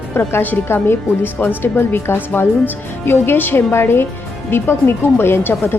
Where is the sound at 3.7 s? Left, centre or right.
Left.